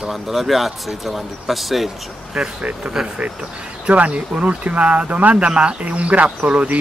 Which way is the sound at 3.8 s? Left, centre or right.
Right.